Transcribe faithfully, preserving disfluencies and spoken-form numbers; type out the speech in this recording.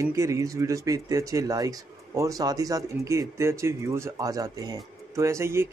इनके reels videos पे इतने अच्छे लाइक्स और साथ ही साथ इनके इतने अच्छे व्यूज़ आ जाते हैं। तो ऐसा ये।